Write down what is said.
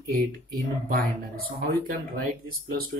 8 in binary. So how you can write this plus